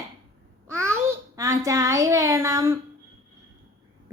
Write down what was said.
ആ, ചായ വേണം.